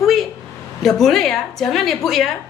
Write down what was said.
Kuwi ndak boleh ya, jangan ya Bu ya.